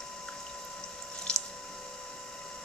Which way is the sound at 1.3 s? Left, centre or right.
Centre.